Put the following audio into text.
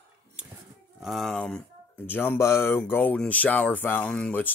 Jumbo golden shower fountain, which